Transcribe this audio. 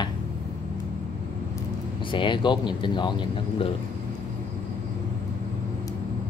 Nó sẽ cốt nhìn trên ngọn nhìn nó cũng được.